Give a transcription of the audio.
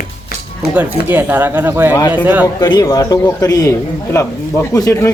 શું કરશું કે તારા કને કોઈ આઈડિયા છે? વાટો તો કોક કરીએ, વાટો કોક કરીએ. પેલા બકુ શેઠનું.